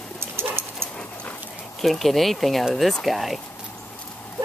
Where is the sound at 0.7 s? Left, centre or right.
Left.